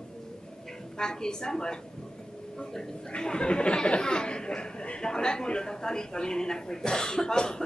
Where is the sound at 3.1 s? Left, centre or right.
Left.